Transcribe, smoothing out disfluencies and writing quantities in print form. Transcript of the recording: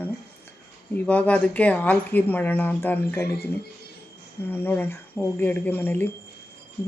ನಾನು ಇವಾಗ ಅದಕ್ಕೆ ಹಾಲು ಖೀರು ಮಾಡೋಣ ಅಂತ ಅಂದ್ಕೊಂಡಿದ್ದೀನಿ. ನೋಡೋಣ ಹೋಗಿ ಅಡುಗೆ ಮನೇಲಿ.